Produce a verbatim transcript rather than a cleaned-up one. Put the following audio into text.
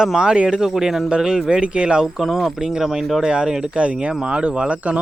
மாடு எடுக்கக்கூடிய நண்பர்கள் வேடிக்கையில் அவுக்கணும் அப்படிங்கிற மைண்டோடு யாரும் எடுக்காதீங்க. மாடு வளர்க்கணும்.